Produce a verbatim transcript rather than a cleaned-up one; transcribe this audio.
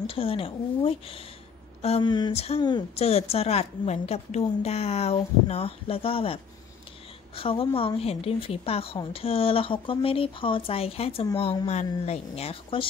เธอเนี่ยอุ้ย เอิมช่างเจิดจรัสเหมือนกับดวงดาวเนาะแล้วก็แบบ เขาก็มองเห็นริมฝีปากของเธอ แล้วเขาก็ไม่ได้พอใจแค่จะมองมันอะไรอย่างเงี้ยเขาก็